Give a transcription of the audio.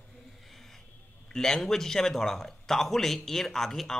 Language হিসাবে ধরা হয়, তাহলে এর আগে।